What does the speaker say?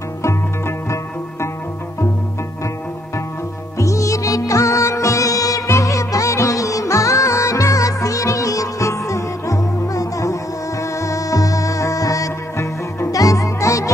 पीर कामिल रहबरी माना सिरे खिसरो मदाद।